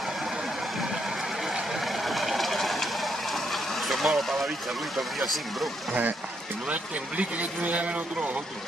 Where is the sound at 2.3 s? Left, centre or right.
Centre.